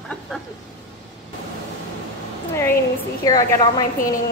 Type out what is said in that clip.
All right, and you see here I got all my painting